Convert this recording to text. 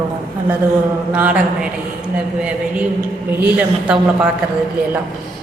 அல்லது ஒரு நாடக மேடை, இல்லை வெளியில் மற்றவங்கள பார்க்கறது, இதுல எல்லாம்.